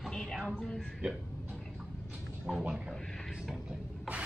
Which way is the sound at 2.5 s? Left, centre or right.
Centre.